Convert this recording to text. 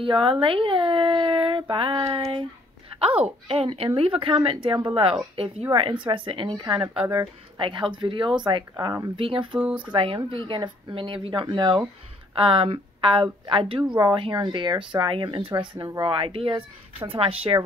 Y'all later. Bye. Oh, and leave a comment down below if you are interested in any kind of other like health videos, like vegan foods, because I am vegan, if many of you don't know. I do raw here and there, so I am interested in raw ideas. Sometimes I share.